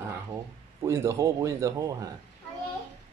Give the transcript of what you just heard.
Hole. Put in the hole, put in the hole, huh? Okay.